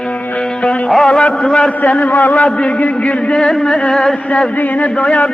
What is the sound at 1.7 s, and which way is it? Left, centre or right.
Speech, left.